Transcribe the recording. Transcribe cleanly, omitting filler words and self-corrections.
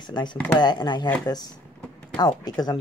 It nice and flat, and I have this out because I'm